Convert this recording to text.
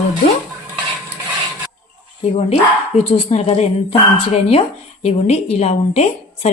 వద్దు. ఇగోండి, ఇవి చూస్తున్నారు కదా ఎంత మంచిగా అయినాయో. ఇగోండి, ఇలా ఉంటే.